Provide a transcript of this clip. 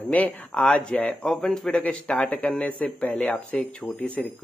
में आ जाए। और फ्रेंड्स, वीडियो के स्टार्ट करने से पहले आपसे एक छोटी सी रिक्वेस्ट।